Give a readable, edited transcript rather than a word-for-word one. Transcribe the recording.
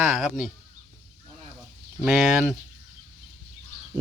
ครับนี่ แมน